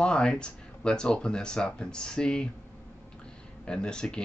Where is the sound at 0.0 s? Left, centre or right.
Centre.